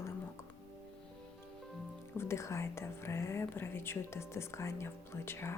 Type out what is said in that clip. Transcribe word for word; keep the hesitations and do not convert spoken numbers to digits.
Килимок. Вдихайте в ребра, відчуйте стискання в плечах.